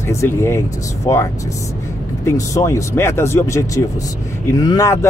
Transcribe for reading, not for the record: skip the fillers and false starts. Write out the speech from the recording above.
Resilientes, fortes, que têm sonhos, metas e objetivos. E nada